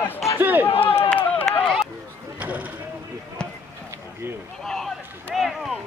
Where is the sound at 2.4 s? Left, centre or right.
Right.